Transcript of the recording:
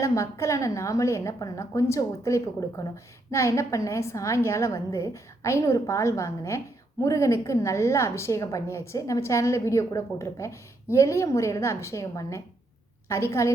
மக்களான நாமளே என்ன பண்ணணும்னா கொஞ்சம் ஒத்துழைப்பு கொடுக்கணும். நான் என்ன பண்ணேன், சாயங்காலம் வந்து 500 பால் வாங்கினேன். முருகனுக்கு நல்லா அபிஷேகம் பண்ணியாச்சு. நம்ம சேனலில் வீடியோ கூட போட்டிருப்பேன். எளிய முறையில் தான் அபிஷேகம் பண்ணேன். அதிகாலையில்.